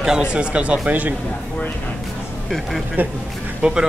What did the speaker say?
Kámo si dneska vzal peněženku. Poprvé.